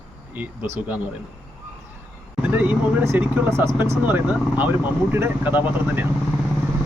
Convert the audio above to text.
ഈ ബസൂക്ക എന്ന് പറയുന്നത്. ഇതിന്റെ ഈ മൂവിയുടെ ശരിക്കുള്ള സസ്പെൻസ് എന്ന് പറയുന്നത് ആ ഒരു മമ്മൂട്ടിയുടെ കഥാപാത്രം തന്നെയാണ്.